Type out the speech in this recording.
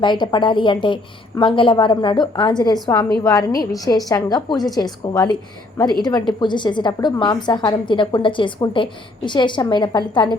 బయటపడాలి అంటే మంగళవారం నాడు ఆంజనేయ స్వామి వారిని విశేషంగా పూజ చేసుకోవాలి. మరి ఇటువంటి పూజ చేసేటప్పుడు మాంసాహారం తినకుండా చేసుకుంటే విశేషమైన ఫలితాన్ని.